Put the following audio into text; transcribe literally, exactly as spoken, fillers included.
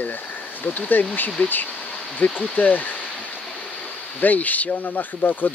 Bo tutaj musi być wykute wejście, ono ma chyba około.